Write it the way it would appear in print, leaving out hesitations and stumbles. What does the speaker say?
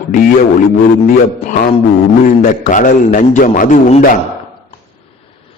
கொடிய ஒளி பொருந்திய பாம்பு உமிழ்ந்த கடல் நஞ்சம் அது உண்டா?